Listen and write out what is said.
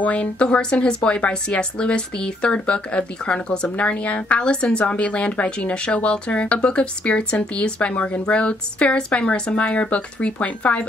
Boyne, The Horse and His Boy by C.S. Lewis, the third book of the Chronicles of Narnia, Alice in Zombieland by Gena Showalter, A Book of Spirits and Thieves by Morgan Rhodes, Ferris by Marissa Meyer, book 3.5